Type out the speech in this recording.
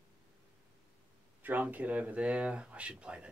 Drum kit over there. I should play that.